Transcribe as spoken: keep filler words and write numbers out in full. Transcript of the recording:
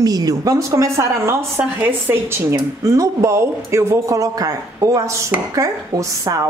Milho. Vamos começar a nossa receitinha. No bol eu vou colocar o açúcar, o sal,